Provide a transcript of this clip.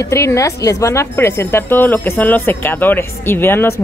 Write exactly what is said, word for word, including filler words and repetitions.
Vitrinas les van a presentar todo lo que son los secadores y vean los